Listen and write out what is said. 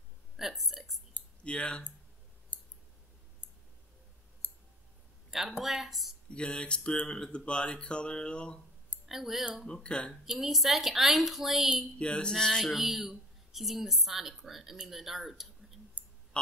That's sexy. Yeah. Got a blast. You gonna experiment with the body color at all? I will. Okay. Give me a second. I'm playing. Yeah, this is true. You. He's doing the Sonic run. I mean the Naruto run.